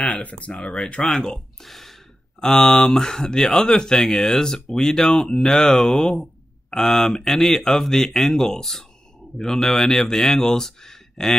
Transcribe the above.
If it's not a right triangle. The other thing is we don't know any of the angles. We don't know any of the angles.